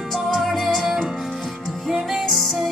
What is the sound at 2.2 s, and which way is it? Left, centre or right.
Music, centre.